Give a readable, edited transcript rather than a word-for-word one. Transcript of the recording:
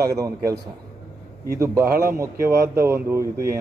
ಆಗದ ಒಂದು ಕೆಲಸ. ಇದು ಬಹಳ ಮುಖ್ಯವಾದ ಒಂದು ಇದು.